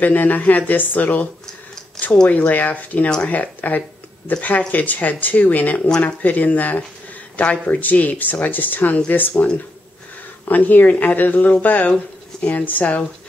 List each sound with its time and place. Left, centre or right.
0.0 s speech: left
10.5 s speech: left